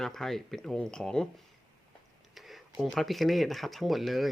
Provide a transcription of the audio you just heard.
าภัยเป็นองค์ของ องค์พระพิฆเนศนะครับ ทั้งหมดเลย